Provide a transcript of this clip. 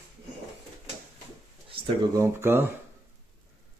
Z tego gąbka.